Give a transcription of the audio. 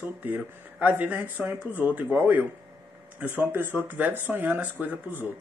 Solteiro. Às vezes a gente sonha pros outros, igual eu. Eu sou uma pessoa que vive sonhando as coisas pros outros.